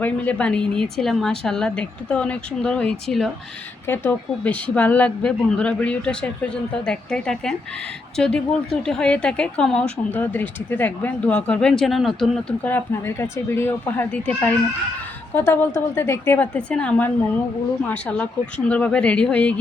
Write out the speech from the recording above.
মিলে বানিয়ে নিয়েছিলাম। মাশাআল্লাহ, দেখতে তো অনেক সুন্দর হয়েছিল, খেতেও খুব বেশি ভালো লাগবে। বন্ধুরা, ভিডিওটা শেষ পর্যন্ত দেখতেই থাকেন। যদি ভুল ত্রুটি হয়ে থাকে ক্ষমা ও সুন্দর দৃষ্টিতে দেখবেন। দোয়া করবেন যেন নতুন নতুন করে আপনাদের কাছে ভিডিও উপহার দিতে পারি। কথা বলতে বলতে দেখতে পাচ্ছেন আমার মোমোগুলো মাশাআল্লাহ খুব সুন্দরভাবে রেডি হয়ে।